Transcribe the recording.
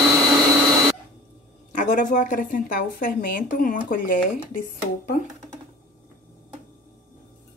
Agora eu vou acrescentar o fermento, uma colher de sopa.